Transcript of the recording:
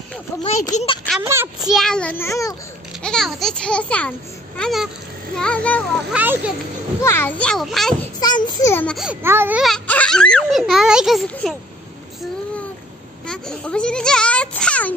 我们已经到阿嬷家了，然后刚刚我在车上，然后呢，我拍一个，哇，让我拍3次了嘛，然后就拍，然后一个是，啊，我们现在就要唱。